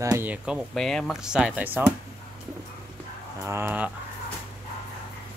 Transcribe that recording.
Đây có một bé mắc sai tại shop. Đó.